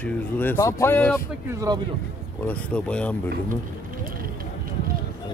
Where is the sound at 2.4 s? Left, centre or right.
Centre.